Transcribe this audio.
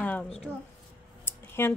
Hand.